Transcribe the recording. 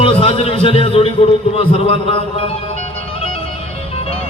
साजन विशाल या जोडीकडून तुम्हा सर्वांना.